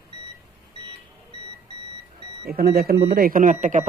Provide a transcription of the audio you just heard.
এখানে দেখেন বন্ধুরা, এখানেও একটা।